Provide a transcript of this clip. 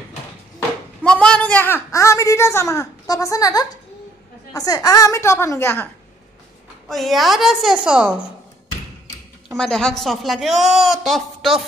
মই আনোগে, আহা আহা, আমি দুইটা যাম, আহা। টপ আছে নাই তাত? আছে, আহা, আমি টপ আনোগে, আহা। অ, ইয়াত আছে চফ। আমাৰ দেহাক চফ লাগে। অ, টফ টফ।